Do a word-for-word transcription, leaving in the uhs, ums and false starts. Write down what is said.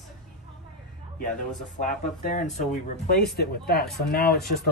Yeah, there was a flap up there, and so we replaced it with that. So now it's just a